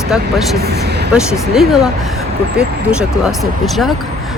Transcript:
Так посчастливило купити дуже класний піджак.